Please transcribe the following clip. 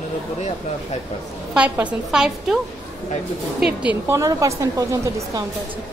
উপরে আপনার 5%। 5%, 5 to 15, 15% পর্যন্ত ডিসকাউন্ট আছে।